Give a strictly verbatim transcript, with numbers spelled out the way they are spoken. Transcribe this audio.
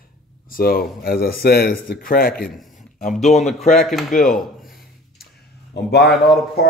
So, as I said, it's the Kraken. I'm doing the Kraken build. I'm buying all the parts.